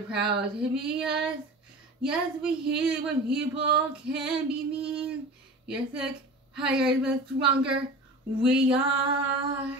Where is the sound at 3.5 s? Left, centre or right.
Right.